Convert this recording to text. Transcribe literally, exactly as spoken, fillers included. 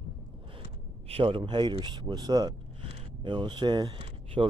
Show them haters what's up. You know what I'm saying? Show